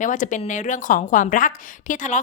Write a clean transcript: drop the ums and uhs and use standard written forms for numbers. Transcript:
ไม่ว่าจะเป็นในเรื่องของความรักที่ทะเลาะ